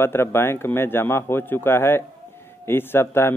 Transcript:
पत्र बैंक में जमा हो चुका है। इस सप्ताह।